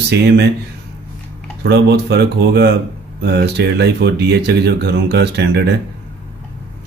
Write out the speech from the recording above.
Same है, थोड़ा बहुत फ़र्क होगा स्टेट लाइफ और DHA के जो घरों का स्टैंडर्ड है।